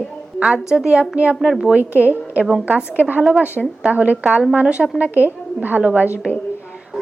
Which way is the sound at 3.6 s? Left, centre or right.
Centre.